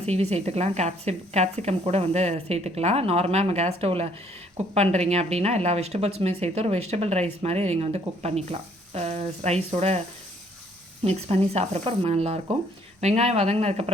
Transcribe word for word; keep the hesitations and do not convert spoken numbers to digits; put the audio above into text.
சீவி சேர்த்துக்கலாம். கேப்சி கேப்சிகம் கூட வந்து சேர்த்துக்கலாம். நார்மலாக நம்ம கேஸ் ஸ்டவ்வில் குக் பண்ணுறீங்க அப்படின்னா எல்லா வெஜிடபிள்ஸுமே சேர்த்து ஒரு வெஜிடபிள் ரைஸ் மாதிரி நீங்கள் வந்து குக் பண்ணிக்கலாம். ரைஸோட மிக்ஸ் பண்ணி சாப்பிட்றப்ப ரொம்ப நல்லாயிருக்கும். வெங்காயம் வதங்கினதுக்கப்புறம்.